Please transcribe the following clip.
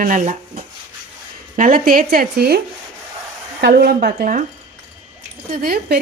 நல்லா நல்லா தேய்ச்சாச்சு. கழுவலாம் பார்க்கலாம். அடுத்தது.